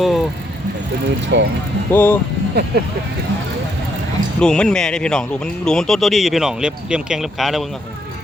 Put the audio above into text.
เป็น12,000 โอ้ ลูกมันแม่ได้พี่น้องลูกมันโตดีอยู่พี่น้องเล็บเลี่ยมแข้งเล็บขาแล้วเบิ่งเอา